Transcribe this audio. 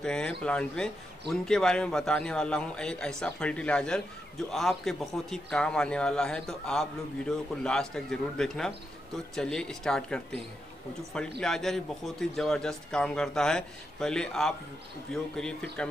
हैं प्लांट में, उनके बारे में बताने वाला हूं। एक ऐसा फर्टिलाइज़र जो आपके बहुत ही काम आने वाला है, तो आप लोग वीडियो को लास्ट तक ज़रूर देखना। तो चलिए स्टार्ट करते हैं। वो जो फर्टिलाइज़र है बहुत ही ज़बरदस्त काम करता है। पहले आप उपयोग करिए, फिर।